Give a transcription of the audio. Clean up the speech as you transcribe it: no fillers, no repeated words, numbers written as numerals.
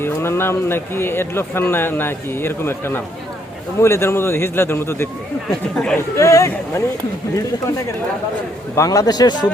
ওনার নাম নাকি এডলফ খান নাকি এরকম একটা নাম, মহিলাদের মতো হিজলাদের মতো দেখতে। মানে বাংলাদেশের।